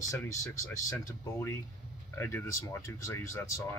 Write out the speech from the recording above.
76 I sent to Bodie. I did this mod too because I used that saw.